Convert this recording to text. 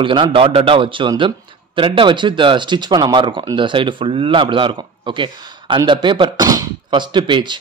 உங்களுக்குன்னா dot டாட்டாக வச்சு வந்து த்ரெட்டை வச்சு ஸ்டிச் பண்ண மாதிரி இருக்கும். இந்த சைடு ஃபுல்லாக அப்படி தான் இருக்கும். ஓகே, அந்த paper first page.